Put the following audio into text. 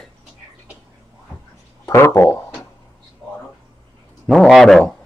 Purple. No auto.